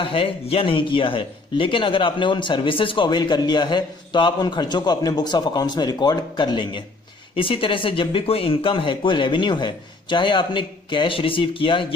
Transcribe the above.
है या नहीं किया है, लेकिन अगर आपने उन सर्विसेज को अवेल कर लिया है तो आप उन खर्चों को अपने books of accounts में रिकॉर्ड कर लेंगे। इसी तरह से जब भी कोई इनकम है, कोई रेवेन्यू है, चाहे आपने कैश रिसीव किया।